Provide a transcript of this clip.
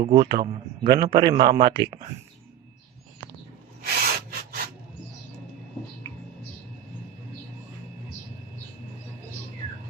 Gutom. Ganun pa rin mga kamatik.